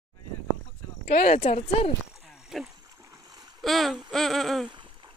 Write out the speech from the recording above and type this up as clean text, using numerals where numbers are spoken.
Ka la char char.